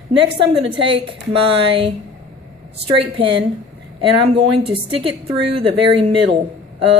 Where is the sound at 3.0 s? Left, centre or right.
Right.